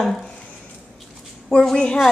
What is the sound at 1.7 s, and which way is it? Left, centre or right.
Speech, centre.